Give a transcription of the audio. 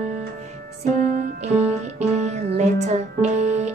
C A A letter A.